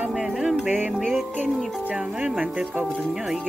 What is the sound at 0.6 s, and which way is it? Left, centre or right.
Music, right.